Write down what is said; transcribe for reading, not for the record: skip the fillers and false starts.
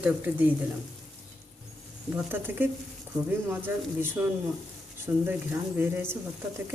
একটু দিয়ে দিলাম। ভর্তা থেকে খুবই মজা, ভীষণ সুন্দর ঘ্রাণ বের হয়েছে ভর্তা থেকে।